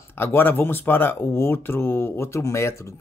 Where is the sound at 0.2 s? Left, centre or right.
Left.